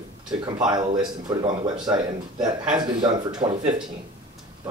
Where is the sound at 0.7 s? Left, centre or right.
Centre.